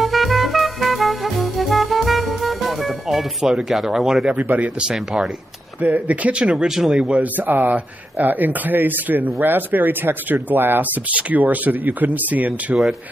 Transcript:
I wanted them all to flow together. I wanted everybody at the same party. The kitchen originally was encased in raspberry textured glass, obscure so that you couldn't see into it.